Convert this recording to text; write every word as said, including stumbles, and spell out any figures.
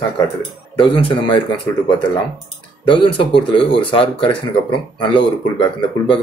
காட்டுது. டவுஜோன்ஸ் இந்த மாதிரி இருக்கான்னு சொல்லிட்டு பார்த்துடலாம். டவுஜோன்ஸை பொறுத்தளவு ஒரு ஷார்ப் கரெக்ஷனுக்கு அப்புறம் நல்ல ஒரு புல் பேக். இந்த புல் பேக்.